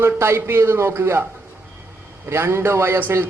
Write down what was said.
Type ചെയ്ത് നോക്കുക. 2 വയസ്സിൽ.